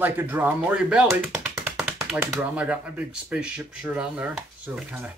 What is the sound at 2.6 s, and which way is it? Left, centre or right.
Speech, centre.